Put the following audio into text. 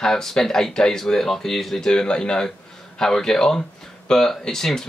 Have spent 8 days with it like I usually do and let you know how I get on. But it seems to